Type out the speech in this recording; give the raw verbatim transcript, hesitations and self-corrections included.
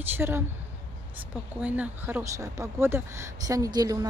Вечера. Спокойно, хорошая погода. Вся неделя у нас.